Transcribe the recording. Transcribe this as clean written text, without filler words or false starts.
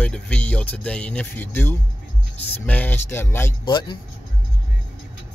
The video today, and if you do, smash that like button.